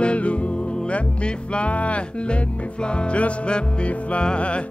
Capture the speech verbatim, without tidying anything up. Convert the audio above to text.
Let me fly, let me fly, just let me fly.